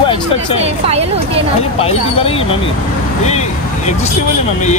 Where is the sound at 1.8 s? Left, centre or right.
Centre.